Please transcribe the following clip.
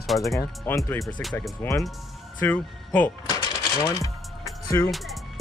As far as I can. On 3 for 6 seconds. 1, 2, pull. 1, 2.